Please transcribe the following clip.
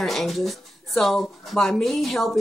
Angels. So by me helping